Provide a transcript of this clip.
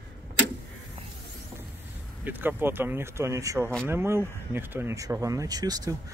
Під капотом ніхто нічого не мив, ніхто нічого не чистив.